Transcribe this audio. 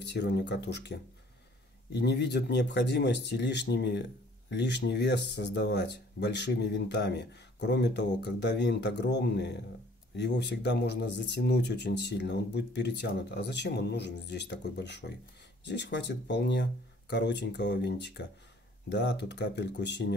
Проектированию катушки. И не видят необходимости лишний вес создавать большими винтами. Кроме того, когда винт огромный, его всегда можно затянуть очень сильно, он будет перетянут. А зачем он нужен здесь такой большой? Здесь хватит вполне коротенького винтика. Да, тут капельку синего.